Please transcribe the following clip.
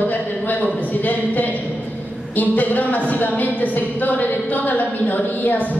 Poder del nuevo presidente integró masivamente sectores de todas las minorías.